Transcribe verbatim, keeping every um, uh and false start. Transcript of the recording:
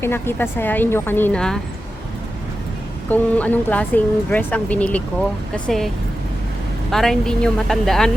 Pinakita sa inyo kanina kung anong klaseng dress ang binili ko kasi para hindi nyo matandaan.